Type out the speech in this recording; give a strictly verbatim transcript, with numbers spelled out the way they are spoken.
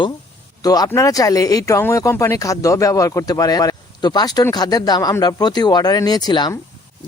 তো আপনারা চাইলে এই টংওয়ে কোম্পানির খাদ্য ব্যবহার করতে পারেন। তো পাঁচ টন খাদ্যের দাম আমরা প্রতি অর্ডারে নিয়েছিলাম।